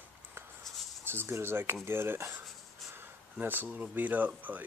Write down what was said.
It's as good as I can get it. And that's a little beat up, but